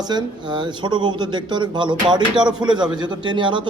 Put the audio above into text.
আছেন, ছোট কবুতর দেখতে অনেক ভালো, পাউডিংটা আরো ফুলে যাবে যেহেতু টেনে আনা। তো।